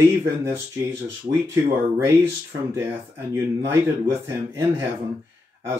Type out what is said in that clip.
Believe in this Jesus, we too are raised from death and united with him in heaven as